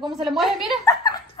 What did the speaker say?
Cómo se le mueve, mire.